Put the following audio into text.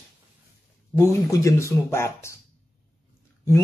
Boobuñ ko jënd suñu baat.